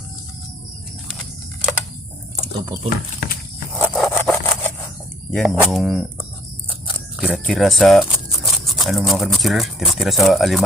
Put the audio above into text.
Ito putol. Yan yung tira-tira sa ano mga kadventurer, tira-tira sa.